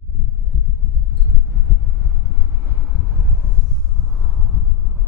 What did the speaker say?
(no speech)